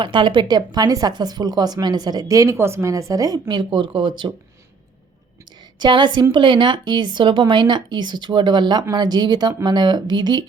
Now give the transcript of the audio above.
తలపెట్టే పని సక్సెస్ఫుల్ కోసమైనా సరే, దేనికోసమైనా సరే మీరు కోరుకోవచ్చు. చాలా సింపుల్ అయిన ఈ సులభమైన ఈ స్విచ్ బోర్డు వల్ల మన జీవితం, మన విధి.